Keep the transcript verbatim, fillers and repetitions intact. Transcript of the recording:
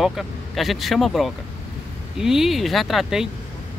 Que a gente chama broca. E já tratei.